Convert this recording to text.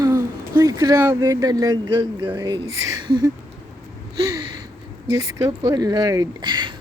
Ay, grabe talaga, guys. Diyos ko po, Lord.